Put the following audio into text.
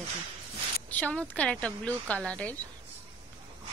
চমৎকার একটা ব্লু কালারের।